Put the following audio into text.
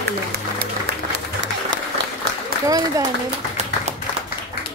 Qué bonita se mira.